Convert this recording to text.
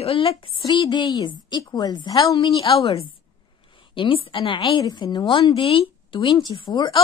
يقول لك 3 days equals how many hours؟ يا ميس أنا عارف ان 1 day 24.